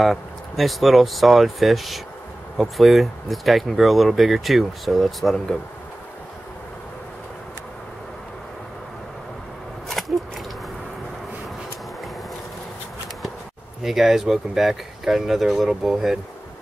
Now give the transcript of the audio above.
Nice little solid fish. Hopefully this guy can grow a little bigger too, so let's let him go. Hey guys, welcome back. Got another little bullhead.